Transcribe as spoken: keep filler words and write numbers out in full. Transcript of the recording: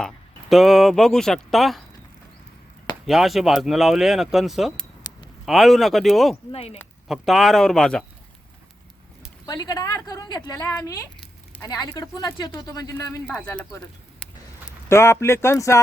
तर बघू शकता, या असे भाजणं लावले ना कंस. आळू नका देऊ हो. नाही नाही. फक्त आरावर भाजा. पलीकडे हार करून घेतलेला आहे आम्ही आणि अलीकडे पुन्हा चेत होतो, म्हणजे नवीन भाजाला परत. तर आपले कंस.